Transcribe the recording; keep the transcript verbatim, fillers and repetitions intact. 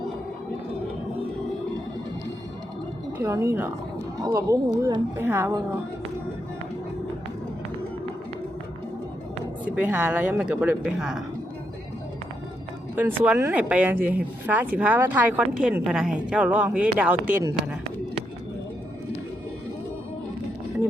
แถวนี้เหรอเขาก็บ่ฮู้คือกันไปหาเบิ่งเอา สิไปหาแล้วยังมันก็บ่ได้ไปหา เพิ่นสวนให้ไปจังซี่ให้ฟ้าสิพามาถ่ายคอนเทนต์พะนะให้เจ้าร้องเพลงดาวเต้นพะนะ อันนี้